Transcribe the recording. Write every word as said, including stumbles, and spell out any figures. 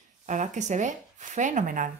La verdad es que se ve fenomenal.